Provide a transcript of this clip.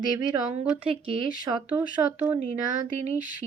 দেবীর অঙ্গ থেকে শত শত নিনাদিনী।